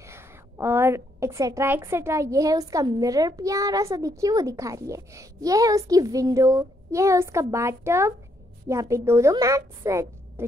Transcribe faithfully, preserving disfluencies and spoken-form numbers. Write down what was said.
और etcetera etcetera. ये है उसका मिरर, प्यारा सा, देखिए वो दिखा रही है। ये है उसकी विंडो, ये है उसका बाथटब, यहाँ पे दो दो मैट्स है। तो।